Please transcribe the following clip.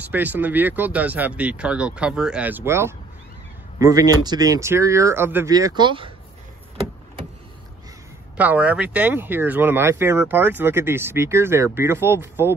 Space on the vehicle does have the cargo cover as well. Moving into the interior of the vehicle. Power everything. Here's one of my favorite parts. Look at these speakers. They are beautiful, full.